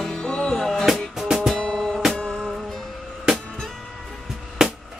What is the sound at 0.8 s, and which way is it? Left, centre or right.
Music, centre.